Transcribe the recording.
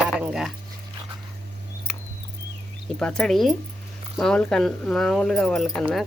కారంగా. ఈ పచ్చడి మామూలుగా వాళ్ళకన్నా.